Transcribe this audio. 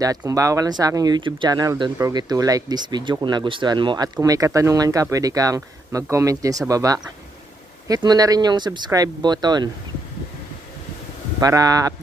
At kung bago ka lang sa aking YouTube channel, don't forget to like this video kung nagustuhan mo. At kung may katanungan ka, pwede kang mag-comment din sa baba. Hit mo na rin yung subscribe button para